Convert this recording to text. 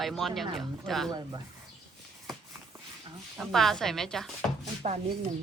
ใบมอนอย่างเดียวจ้ะ รวยบ่ น้ำปลาใส่ไหมจ๊ะ น้ำปลานิดหนึ่ง